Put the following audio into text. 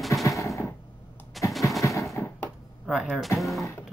Right, here it goes.